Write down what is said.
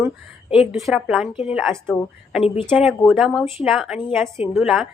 एक दुसरा प्लान केलेला असतो आणि बिचाऱ्या गोदा मावशीला आणि या सिंधूला.